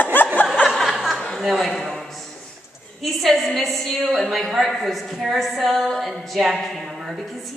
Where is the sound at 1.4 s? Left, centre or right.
Centre.